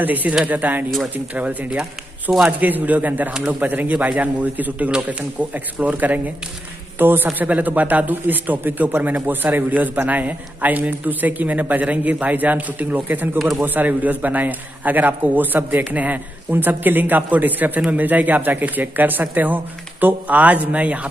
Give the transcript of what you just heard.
This is Rajat and you watching Travels India. So आज के इस video के अंदर हम लोग बजरंगी भाईजान मूवी की शूटिंग लोकेशन को एक्सप्लोर करेंगे। तो सबसे पहले तो बता दूं, इस टॉपिक के ऊपर मैंने बहुत सारे वीडियोस बनाए हैं। I mean to से कि मैंने बजरंगी भाईजान शूटिंग लोकेशन के ऊपर बहुत सारे वीडियोस बनाए हैं। अगर आपको वो सब देखने हैं, उन सब के लिंक आपको डिस्क्रिप्शन में मिल जाएगी, आप जाके चेक कर सकते हो। तो आज मैं यहाँ